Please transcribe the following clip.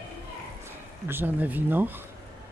Grzane wino.